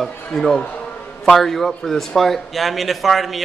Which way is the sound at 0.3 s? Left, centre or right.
Centre.